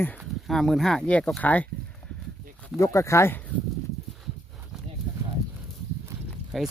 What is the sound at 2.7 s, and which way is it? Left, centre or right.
Speech, left.